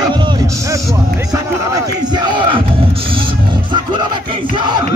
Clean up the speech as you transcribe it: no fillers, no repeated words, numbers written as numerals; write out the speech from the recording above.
Sacúdame 15 ahora. Sacúdame 15 ahora.